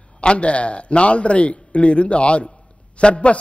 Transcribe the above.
அந்த 4:30 6 சர்ப்ப.